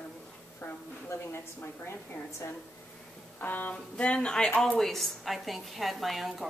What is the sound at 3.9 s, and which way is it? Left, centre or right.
Speech, left.